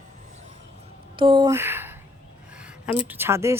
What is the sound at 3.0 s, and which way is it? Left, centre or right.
Speech, centre.